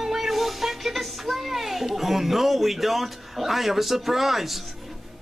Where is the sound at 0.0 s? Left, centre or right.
Centre.